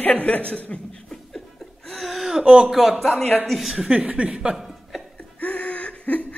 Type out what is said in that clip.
Ken versus me. Oh Gott, Danny hat nicht so viel Glück heute.